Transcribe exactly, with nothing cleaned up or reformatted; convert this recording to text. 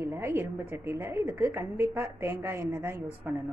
இல்லை இரும்பு சட்டியில். இதுக்கு கண்டிப்பாக தேங்காய் எண்ணெய் தான் யூஸ் பண்ணணும்.